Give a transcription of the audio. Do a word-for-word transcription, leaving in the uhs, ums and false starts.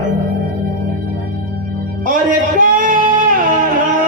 अरे.